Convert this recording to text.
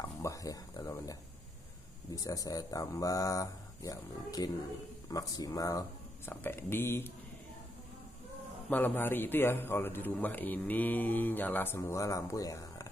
Tambah ya teman-teman ya, bisa saya tambah ya mungkin maksimal sampai di malam hari itu ya. Kalau di rumah ini nyala semua lampu ya.